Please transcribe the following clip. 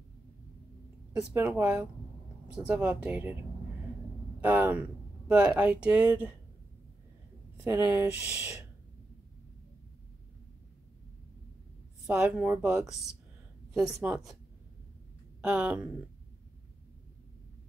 It's been a while since I've updated. But I did finish 5 more books this month.